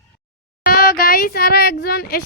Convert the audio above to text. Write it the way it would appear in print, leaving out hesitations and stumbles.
Guys, আরো একজন।